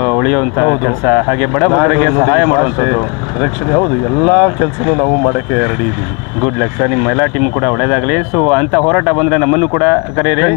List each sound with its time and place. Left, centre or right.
0.1 s speech: centre